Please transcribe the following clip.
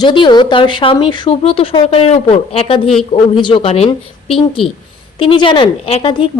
যদিও তার স্বামী সুব্রত সরকারের ওপর একাধিক অভিযোগ আনেন পিঙ্কি। তিনি জানান, একাধিক।